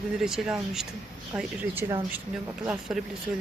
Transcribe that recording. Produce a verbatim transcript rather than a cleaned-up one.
Bugün reçel almıştım. Ay reçel almıştım diyorum. Bak lafları bile söylüyorum.